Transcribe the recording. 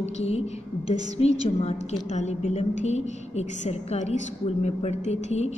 कि 10वीं जमात के तालिब इल्म थे, एक सरकारी स्कूल में पढ़ते थे।